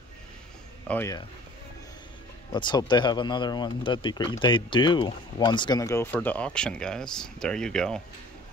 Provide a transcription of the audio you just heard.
Oh yeah. Let's hope they have another one. That'd be great. They do. One's gonna go for the auction, guys. There you go.